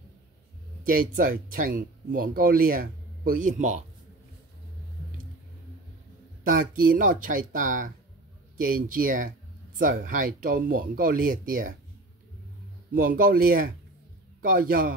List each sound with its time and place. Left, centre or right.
0.9 s speech: right
6.4 s speech: right
12.9 s speech: right